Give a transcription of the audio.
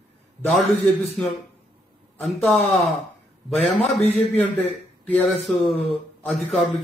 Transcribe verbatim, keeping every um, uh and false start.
దాడులు చేపిస్తున్నారు. అంతా భయమా బీజేపీ అంటే టిఆర్ఎస్ అధికారులు?